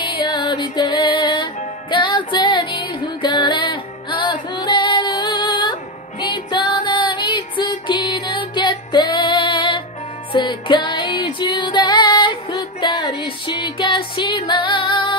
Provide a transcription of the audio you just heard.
浴びて風に吹かれ溢れる人波突き抜けて、世界中で二人しか知ら。